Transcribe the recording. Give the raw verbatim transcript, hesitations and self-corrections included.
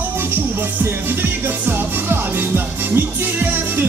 Научу вас всех двигаться правильно, не терять.